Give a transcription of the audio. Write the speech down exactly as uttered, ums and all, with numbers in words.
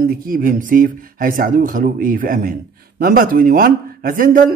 And keep him safe، هيساعدوه ويخلوه إيه؟ في أمان. Number twenty-one، Rassendyll.